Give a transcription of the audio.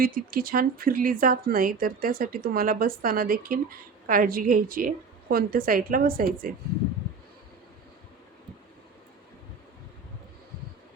तितकी छान फिरली जात नाही, तर त्यासाठी तुम्हाला बसताना देखील काळजी घ्यायची आहे, कोणत्या साईडला बसायचे.